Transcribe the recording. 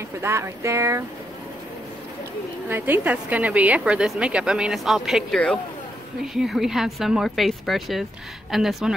For that right there. And I think that's gonna be it for this makeup. I mean, it's all picked through. Here we have some more face brushes, and this one